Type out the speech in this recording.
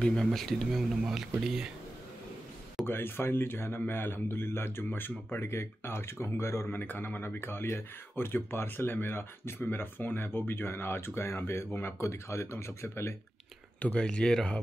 अभी मैं मस्जिद में हूँ, नमाज़ पढ़ी है। तो गाइस फाइनली जो है ना मैं अल्हम्दुलिल्लाह जुम्मा शुम्मा पढ़ के आ चुका हूँ घर और मैंने खाना वाना भी खा लिया है। और जो पार्सल है मेरा जिसमें मेरा फ़ोन है वो भी जो है ना आ चुका है यहाँ पे, वो मैं आपको दिखा देता हूँ सबसे पहले। तो गाइस ये रहा।